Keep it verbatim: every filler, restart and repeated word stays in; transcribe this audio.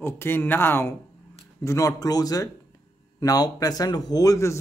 Okay, now do not close it. Now press and hold this.